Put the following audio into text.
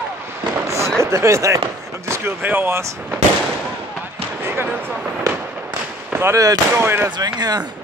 Det ved jeg ikke, om de skyder dem herover også. Det ligger ned så. Så er det nytår i deres vinge her.